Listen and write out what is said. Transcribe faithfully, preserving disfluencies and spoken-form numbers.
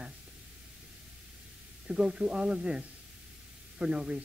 To go through all of this for no reason.